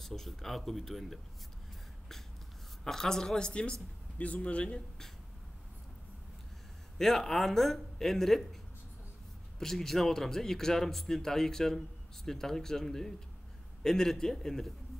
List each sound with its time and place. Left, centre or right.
0.0 s speech: centre
2.8 s a man's voice: centre
7.0 s a man's voice: centre
9.6 s a man's voice: centre